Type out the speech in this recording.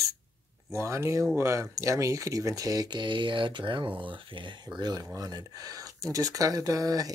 Want to, I mean, you could even take a Dremel if you really wanted, and just cut